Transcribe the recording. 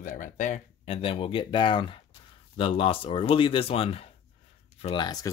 That right there. And then we'll get down the Lost Order. We'll leave this one for last because